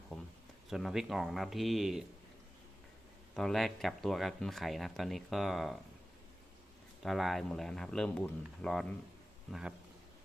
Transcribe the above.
ผมส่วนน้ำพริกอ่องนะครับที่ ตอนแรกจับตัวกันเป็นไข่นะครับ ตอนนี้ก็ ละลายหมดแล้วนะครับ เริ่มอุ่นร้อนนะครับ